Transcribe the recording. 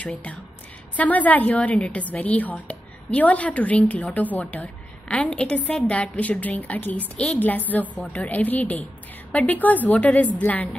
Shwetha. Summers are here and it is very hot. We all have to drink a lot of water, and it is said that we should drink at least 8 glasses of water every day. But because water is bland